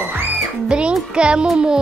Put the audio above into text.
Brincamos